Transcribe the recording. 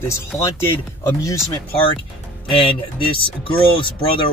This haunted amusement park, and this girl's brother